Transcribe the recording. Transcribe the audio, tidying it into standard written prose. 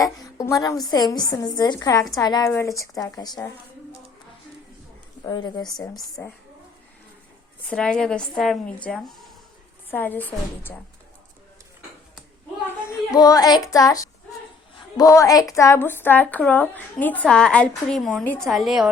Umarım sevmişsinizdir. Karakterler böyle çıktı arkadaşlar. Böyle göstereyim size. Sırayla göstermeyeceğim. Sadece söyleyeceğim. Bo Ektar, Bo Ektar, Buster, Crow, Nita, El Primo, Nita, Leo,